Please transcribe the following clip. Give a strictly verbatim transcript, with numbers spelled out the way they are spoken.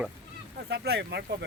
Supply ಮಾಡ್ಕೋಬೇಕು.